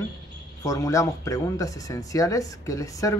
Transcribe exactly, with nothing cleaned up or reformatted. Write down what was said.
Formulamos preguntas esenciales que les servirán.